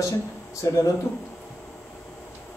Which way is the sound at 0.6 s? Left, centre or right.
Left.